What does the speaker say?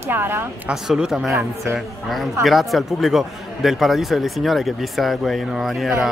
Chiara? Assolutamente. Grazie al pubblico del Paradiso delle Signore che vi segue in una maniera.